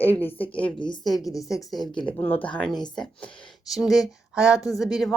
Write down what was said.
Evliysek evliyiz, sevgiliysek sevgili. Bunun adı her neyse. Şimdi hayatınızda biri var.